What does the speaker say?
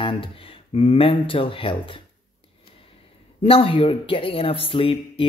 And mental health. Now here, getting enough sleep